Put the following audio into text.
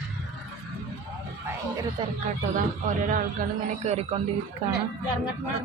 ഭയങ്കര തിരക്കാട്ടോ. അതാ ഓരോരോ ആളുകൾ ഇങ്ങനെ കയറിക്കൊണ്ടിരിക്കുകയാണ്.